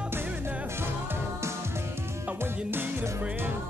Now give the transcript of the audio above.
Baby, now. When you need a friend.